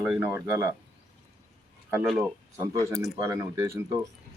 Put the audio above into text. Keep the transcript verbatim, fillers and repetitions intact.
బలహీన వర్గాల కళ్ళలో సంతోషం నింపాలనే ఉద్దేశంతో.